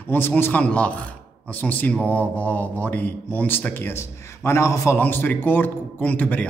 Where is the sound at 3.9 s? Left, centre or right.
Left.